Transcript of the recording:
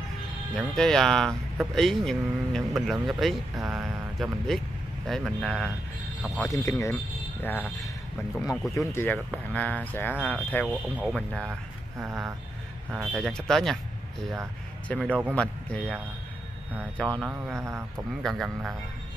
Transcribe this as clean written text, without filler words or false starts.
Những cái góp ý, những bình luận góp ý cho mình biết để mình học hỏi thêm kinh nghiệm. Và mình cũng mong cô chú anh chị và các bạn sẽ theo ủng hộ mình thời gian sắp tới nha. Thì xem video của mình thì cho nó cũng gần gần.